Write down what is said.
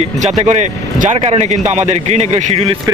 যাতে করে যার কারণে কিন্তু আমাদের green agro schedule spray.